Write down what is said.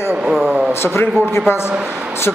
Supreme court के पास।